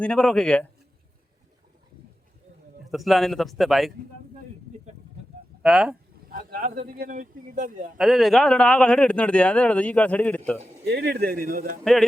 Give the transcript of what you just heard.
ನೀನೇ ಬರ್ಬೇಕು ಈಗ. ತಪ್ಸ್ಲಾ ಇಲ್ಲ, ತಪ್ಸ್ತೆ ಬಾಯಿಗೆ. ಆ? ಅದೇ ಅದೇ ಗಾಳ ಆ ಗಾಳ ಸಡಿ ಹಿಡಿತು ನೋಡಿದ್ಯಾ? ಅದೇ ಹೇಳೋದು, ಈ ಗಾಳ ಸಡಿ ಹಿಡಿತು. ಏನು ಹಿಡ್ದೆ ನೀನು? ಹೇಳಿ.